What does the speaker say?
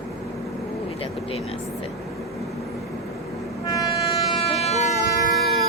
ওই দেখো ট্রেন আসছে।